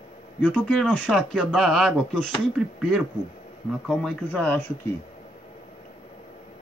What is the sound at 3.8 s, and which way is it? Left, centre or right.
Speech, centre.